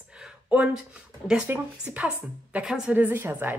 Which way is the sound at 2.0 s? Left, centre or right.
Centre.